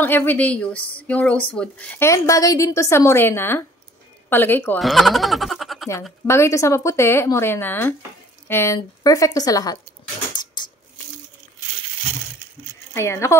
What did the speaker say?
Everyday use, yung rosewood. And bagay din to sa morena. Palagay ko ah. Yan. Bagay to sa maputi, morena. And perfect to sa lahat. Ayan. Ako,